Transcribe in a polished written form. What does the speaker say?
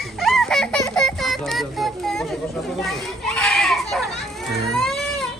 হ্যাঁ।